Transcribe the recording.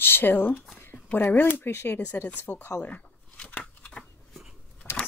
Chill. What I really appreciate is that it's full color.